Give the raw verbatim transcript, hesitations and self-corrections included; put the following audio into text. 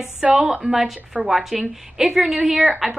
So much for watching. If you're new here, I